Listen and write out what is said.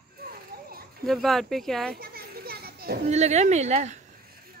दरबार पे क्या है? मुझे लग रहा है मेला है।